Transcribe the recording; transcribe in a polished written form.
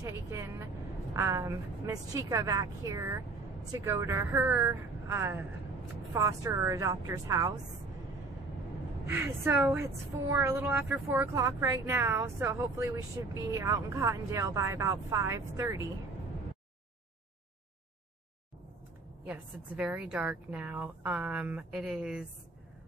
Taking Miss Chica back here to go to her foster or adopter's house. So it's a little after 4 o'clock right now, so hopefully we should be out in Cottondale by about 5:30. Yes, it's very dark now. It is